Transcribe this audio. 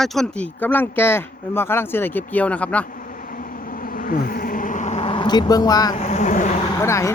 ชนที่กำลังแก่แม่นบ่กำลังสิได้เก็บเกี่ยวนะครับเนาะ คิดเบิ่งว่า บ่ได้เห็น